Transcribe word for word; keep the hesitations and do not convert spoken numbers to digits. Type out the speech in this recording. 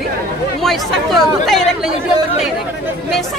Mooy chaque du tey rek la ñuy démb ak tey rek, mais.